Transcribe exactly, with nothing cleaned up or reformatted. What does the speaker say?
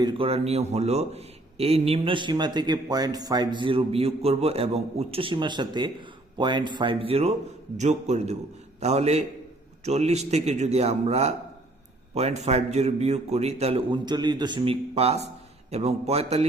বের করার নিয়ম হলো, এই নিম্ন সীমা থেকে point five zero বিয়োগ করব এবং উচ্চ সীমার সাথে point five zero যোগ করে দেব। তাহলে চল্লিশ থেকে যদি আমরা point five zero বিয়োগ করি, তাহলে উনচল্লিশ দশমিক পাঁচ এবং পঁয়তাল্লিশ।